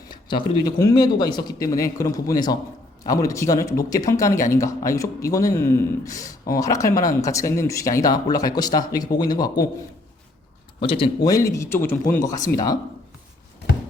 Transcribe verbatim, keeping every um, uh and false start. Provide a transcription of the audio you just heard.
자, 그래도 이제 공매도가 있었기 때문에 그런 부분에서 아무래도 기간을 좀 높게 평가하는 게 아닌가. 아, 이거 좀, 이거는 어, 하락할 만한 가치가 있는 주식이 아니다. 올라갈 것이다. 이렇게 보고 있는 것 같고, 어쨌든 오엘이디 이쪽을 좀 보는 것 같습니다.